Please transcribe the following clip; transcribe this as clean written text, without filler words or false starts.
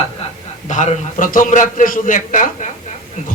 ধারণ। প্রথম রাত্রে শুধু একটা।